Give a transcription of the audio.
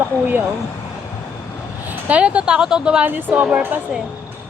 Kuya, oh. Dahil natatakot ako dumaan dito sa overpass eh.